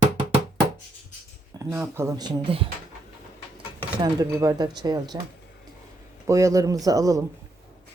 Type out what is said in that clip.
Ne yapalım şimdi? Sen dur, bir bardak çay alacağım. Boyalarımızı alalım.